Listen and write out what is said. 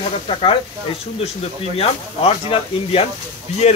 টাকার এই সুন্দর সুন্দর প্রিমিয়াম অরিজিনাল ইন্ডিয়ান বিয়ের।